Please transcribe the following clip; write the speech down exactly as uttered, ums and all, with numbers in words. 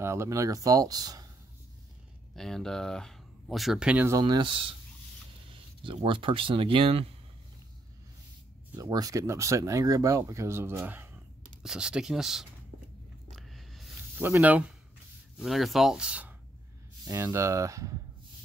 Uh, let me know your thoughts and uh, what's your opinions on this. Is it worth purchasing again? Is it worth getting upset and angry about because of the, it's the stickiness? So let me know. Let me know your thoughts. And uh,